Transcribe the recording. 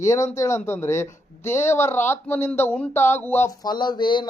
ಏನಂತೇಳಂತಂದ್ರೆ, ದೇವರಾತ್ಮನಿಂದ ಉಂಟಾಗುವ ಫಲವೇ.